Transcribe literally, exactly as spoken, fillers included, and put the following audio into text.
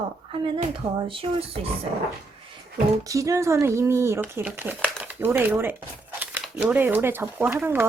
하면은 더 쉬울 수 있어요. 요 기준선은 이미 이렇게 이렇게 요래 요래 요래 요래 접고 하는 거.